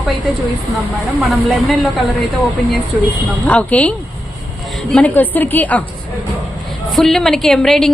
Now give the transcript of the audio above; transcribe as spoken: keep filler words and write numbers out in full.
అయితే చూపిస్తున్నాం మేడం. మనం lemon yellow colour అయితే ఓపెన్ చేసి చూపిస్తున్నాము. ఓకే, మనకి వచ్చరికి ఫుల్ మనకి ఎంబ్రాయిడింగ్.